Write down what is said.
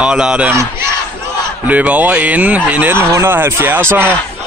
Og lader dem løbe over inden i 1970'erne.